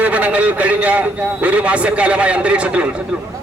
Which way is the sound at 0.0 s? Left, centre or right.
Centre.